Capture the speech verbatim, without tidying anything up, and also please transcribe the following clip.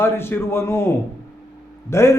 ಸುಧಾರಿಸಿರುವನು. ಧೈರ್ಯ.